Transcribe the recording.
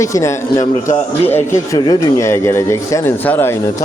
Ki Nemrut'a bir erkek çocuğu dünyaya gelecek. Senin sarayını